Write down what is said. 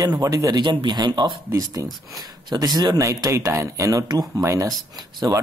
What is the reason behind of these things? So this is your nitrite ion, NO2 minus. So what